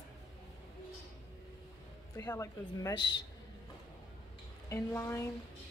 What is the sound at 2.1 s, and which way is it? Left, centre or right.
Speech, centre.